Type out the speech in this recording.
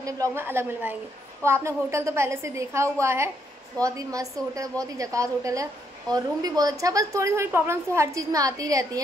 अपने ब्लॉग में अलग मिलवाएंगे। और आपने होटल तो पहले से देखा हुआ है, बहुत ही मस्त होटल, बहुत ही झकास होटल है और रूम भी बहुत अच्छा। बस थोड़ी थोड़ी प्रॉब्लम्स तो हर चीज़ में आती रहती हैं।